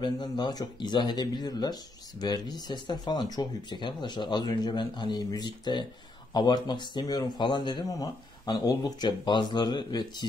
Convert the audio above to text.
Benden daha çok izah edebilirler. Verdiği sesler falan çok yüksek arkadaşlar. Az önce ben hani müzikte abartmak istemiyorum falan dedim ama hani oldukça bazları ve